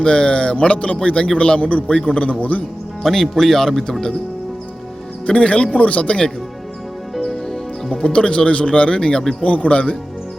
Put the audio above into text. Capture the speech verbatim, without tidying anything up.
அந்த மடத்தில் போய் தங்கி விடலாம் என்று போய் கொண்டிருந்த போது பனி பொழிய ஆரம்பித்து விட்டது. திடீர்னு ஹெல்ப்னு ஒரு சத்தம் கேட்குது. அப்போ புத்தரை சொல்ற சொல்கிறாரு, நீங்கள் அப்படி போகக்கூடாது.